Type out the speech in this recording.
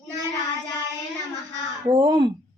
విఘ్నరాజాయ నమః. ఓం.